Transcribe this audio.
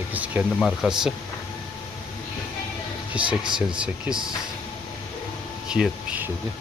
Kendi markası. 2.88, 2.77.